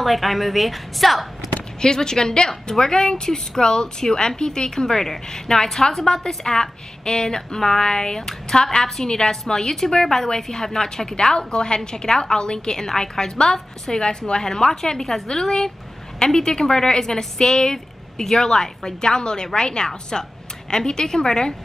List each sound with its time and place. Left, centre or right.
0.0 s a woman's voice: centre
1.8 s a woman's voice: left